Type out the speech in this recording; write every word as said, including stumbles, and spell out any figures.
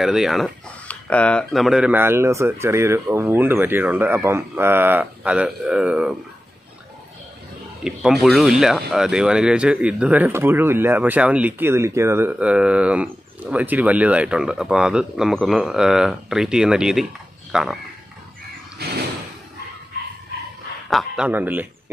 കരുതുകയാണ്. നമ്മുടെ ഒരു മാലിനോസ് ചെറിയൊരു വൂണ്ട് പറ്റിയിട്ടുണ്ട്. അപ്പം അത് ഇപ്പം പുഴുവില്ല, ദൈവം അനുഗ്രഹിച്ച് ഇതുവരെ പുഴുവില്ല. പക്ഷെ അവൻ ലിക്ക് ചെയ്ത് ലിക്ക് ചെയ്ത് അത് ഇച്ചിരി വലുതായിട്ടുണ്ട്. അപ്പം അത് നമുക്കൊന്ന് ട്രീറ്റ് ചെയ്യുന്ന രീതി കാണാം. ആ താണ്ടുണ്ടല്ലേ.